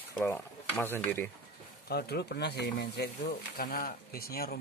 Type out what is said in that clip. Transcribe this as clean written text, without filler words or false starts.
Kalau Mas sendiri? Kalau dulu pernah sih mencret itu karena biasanya.